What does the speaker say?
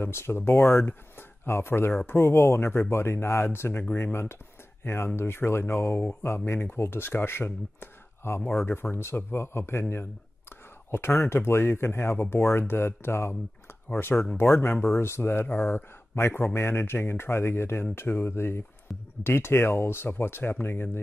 Items to the board for their approval, and everybody nods in agreement, and there's really no meaningful discussion or difference of opinion. Alternatively, you can have a board that, or certain board members that are micromanaging and try to get into the details of what's happening in the